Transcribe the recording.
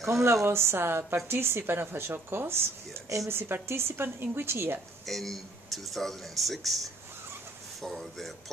Komla was a participant of a short course. Yes. Embassy participant in which year? In 2006 for the